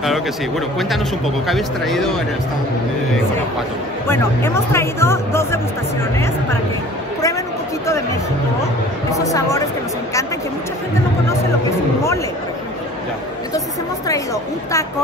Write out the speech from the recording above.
Claro que sí. Bueno, cuéntanos un poco, ¿qué habéis traído en el stand de Guanajuato? Bueno, hemos traído dos degustaciones para que prueben un poquito de México, esos sabores que nos encantan, que mucha gente no conoce lo que es un mole, por ejemplo. Entonces hemos traído un taco.